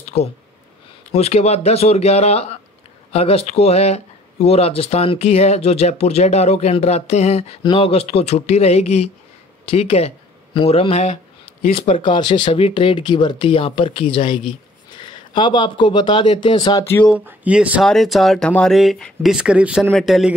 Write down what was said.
को। उसके बाद 10 और 11 अगस्त को है, वो राजस्थान की है, जो जयपुर ZRO के अंडर आते हैं। 9 अगस्त को छुट्टी रहेगी, ठीक है, मुहर्रम है। इस प्रकार से सभी ट्रेड की भर्ती यहाँ पर की जाएगी। अब आपको बता देते हैं साथियों, ये सारे चार्ट हमारे डिस्क्रिप्शन में टेलीग्राम।